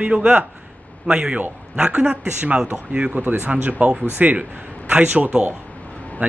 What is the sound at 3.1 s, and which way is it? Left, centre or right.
Speech, right.